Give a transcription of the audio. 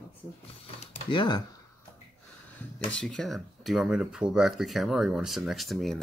Yeah. Yes, you can. Do you want me to pull back the camera, or you want to sit next to me and